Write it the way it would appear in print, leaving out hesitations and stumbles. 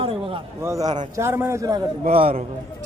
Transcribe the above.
बघा. वगार आहे. 4 महिन्याची लागत. बरं बरं.